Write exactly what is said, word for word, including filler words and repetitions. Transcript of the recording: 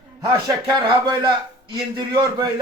Ha şeker ha böyle indiriyor böyle.